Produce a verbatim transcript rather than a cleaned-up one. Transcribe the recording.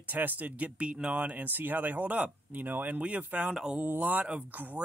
Tested, get beaten on, and see how they hold up, you know. And we have found a lot of great